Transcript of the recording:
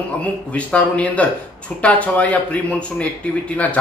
અમુક વિસ્તારોની અંદર છૂટાછવાયા પ્રી મોન્સૂન એક્ટિવિટીના.